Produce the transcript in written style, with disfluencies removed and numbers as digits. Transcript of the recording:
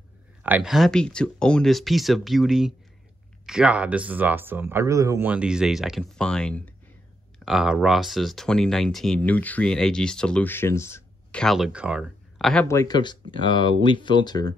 I'm happy to own this piece of beauty. God, this is awesome. I really hope one of these days I can find Ross's 2019 Nutrien AG Solutions Kalukar. I have Blake Cook's leaf filter.